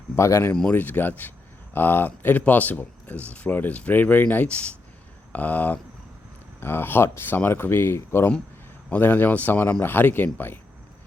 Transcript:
বাগানের মরিচ গাছ। It possible. Florida is very very nice, hot summer, খুবই গরম। আমাদের এখানে যেমন সামার আমরা হারিকেন পাই।